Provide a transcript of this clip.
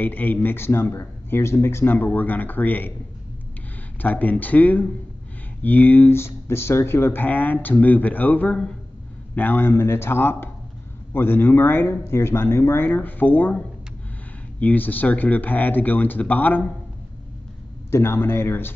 A mixed number. Here's the mixed number we're going to create. Type in 2, use the circular pad to move it over. Now I'm in the top or the numerator. Here's my numerator, 4. Use the circular pad to go into the bottom. Denominator is